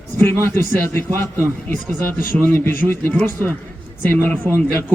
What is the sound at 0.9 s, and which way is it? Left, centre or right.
Speech, left.